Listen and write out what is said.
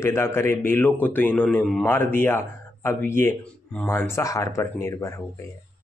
पैदा करे बैलों को तो इन्होंने मार दिया, अब ये मांसाहार पर निर्भर हो गए हैं।